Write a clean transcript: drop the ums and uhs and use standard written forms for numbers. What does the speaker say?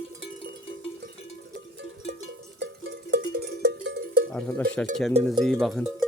Arkadaşlar kendinize iyi bakın.